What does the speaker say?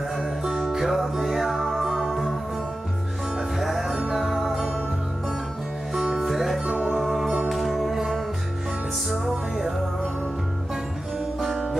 Cut me off, I've had enough. Infect the wound and sew me up.